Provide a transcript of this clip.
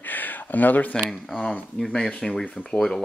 Another thing, you may have seen we've employed a